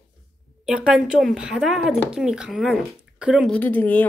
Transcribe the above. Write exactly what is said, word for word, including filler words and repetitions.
약간 좀 바다 느낌이 강한 그런 무드등이에요.